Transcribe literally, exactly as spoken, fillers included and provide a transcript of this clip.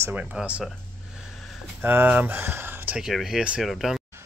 They went past it. Um, take you over here, see what I've done.